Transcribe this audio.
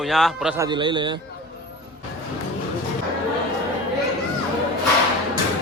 અહીંયા પ્રસાદી લઈ લે.